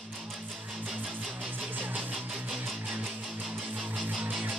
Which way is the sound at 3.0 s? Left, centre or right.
Centre.